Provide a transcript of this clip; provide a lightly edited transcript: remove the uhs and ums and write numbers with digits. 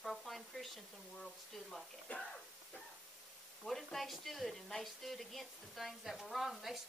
Proclaimed Christians in the world stood like that? What if they stood and they stood against the things that were wrong? They